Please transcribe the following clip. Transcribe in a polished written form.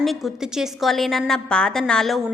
గుర్తు చేసుకోలేనన్న బాధ నాలో.